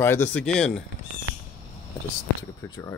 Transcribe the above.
Try this again. I just took a picture. All right.